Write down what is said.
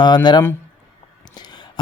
അന്നേരം.